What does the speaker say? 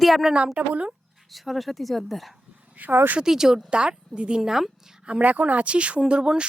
আপনার নামটা বলুন। সরস্বতী জোদ্দার। সরস্বতী জোদ্দার দিদির নাম। আমরা এখন আছি সুন্দরবন।